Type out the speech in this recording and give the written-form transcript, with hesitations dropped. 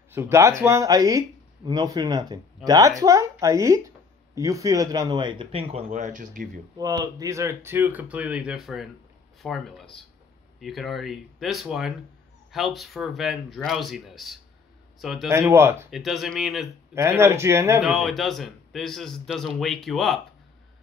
So that's one I eat, no feel nothing. That's one I eat, you feel it run away. The pink one what I just give you. Well, these are two completely different formulas. You could already... This one helps prevent drowsiness. So it doesn't... And what? It doesn't mean it's Energy and everything. No, it doesn't. This doesn't wake you up.